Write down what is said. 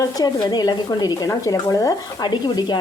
തുടർച്ചയായിട്ട് തന്നെ ഇളക്കിക്കൊണ്ടിരിക്കണം. ചിലപ്പോൾ അത് അടുക്കി പിടിക്കാൻ.